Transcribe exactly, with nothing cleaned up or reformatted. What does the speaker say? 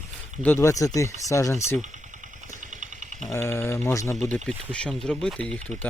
До двадцяти саджанців е, можна буде під кущом зробити. Їх тут.